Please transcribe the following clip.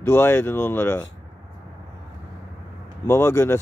Dua edin onlara. Mama gönder.